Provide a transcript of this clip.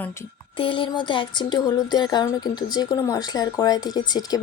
তেলের মধ্যে এক চিমটে হলুদ দেওয়ার কারণে কিন্তু যে কোনো মশলার কড়াই থেকে ছিটকে।